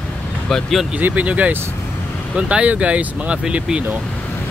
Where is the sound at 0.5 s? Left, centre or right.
Centre.